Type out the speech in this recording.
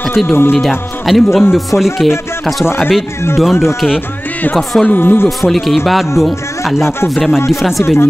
A tɛ dɔnkili da, ani mɔgɔ min bɛ fɔli kɛ k'a sɔrɔ a bɛ dɔn dɔ kɛ, u ka fɔliw, n'u bɛ fɔli kɛ, i b'a dɔn a la ko vraiment différence bɛ ninnu.